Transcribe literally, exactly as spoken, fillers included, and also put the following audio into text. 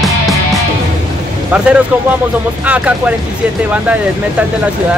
Parceros, ¿cómo vamos? Somos A K cuarenta y siete, banda de death metal de la ciudad.